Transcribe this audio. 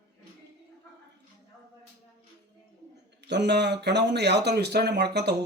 ತನ್ನ ಕಣವನ್ನು ಯಾವ ಥರ ವಿಸ್ತರಣೆ ಮಾಡ್ಕೊತ.